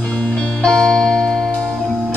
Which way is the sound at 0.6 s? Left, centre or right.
Centre.